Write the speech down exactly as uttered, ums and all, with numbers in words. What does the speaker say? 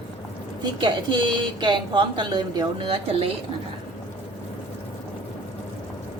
ที่แกะที่แกงพร้อมกันเลยเดี๋ยวเนื้อจะเละนะคะ